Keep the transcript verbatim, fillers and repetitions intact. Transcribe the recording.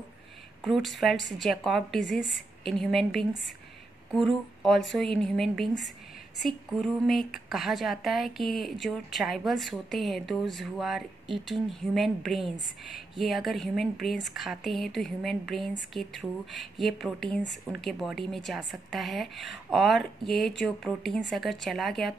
Creutzfeldt Jakob disease in human beings, Kuru also in human beings. See, Kuru में कहा जाता है कि जो ट्राइबल्स होते हैं, those who are eating human brains, ये अगर ह्यूमन ब्रेन्स खाते हैं तो ह्यूमन ब्रेन्स के थ्रू ये प्रोटीन्स उनके बॉडी में जा सकता है और ये जो प्रोटीन्स अगर चला गया।